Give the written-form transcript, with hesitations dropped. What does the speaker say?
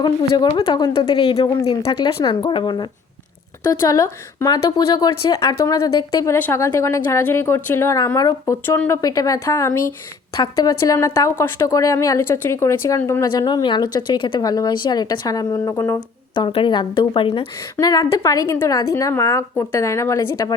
যখন পুজো করবো তখন তোদের এইরকম দিন থাকলে আর স্নান করাবো না। তো চলো, মা তো পুজো করছে, আর তোমরা তো দেখতেই পেলে সকাল থেকে অনেক ঝাড়াঝুড়ি করছিল, আর আমারও প্রচণ্ড পেটে ব্যথা, আমি থাকতে পারছিলাম না, তাও কষ্ট করে আমি আলু চচ্চড়ি করেছি, কারণ তোমরা জানো আমি আলু চচ্চড়ি খেতে ভালোবাসি, আর এটা ছাড়া আমি অন্য কোনো তরকারি রাঁধতেও পারি না, মানে রাঁধতে পারি কিন্তু রাঁধি না, মা করতে দেয় না, বলে যেটা।